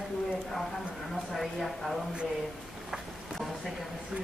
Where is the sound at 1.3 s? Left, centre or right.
Centre.